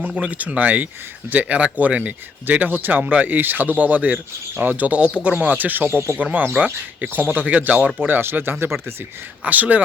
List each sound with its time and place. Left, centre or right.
0.2 s speech: right
7.0 s speech: right
7.9 s speech: right
9.4 s speech: right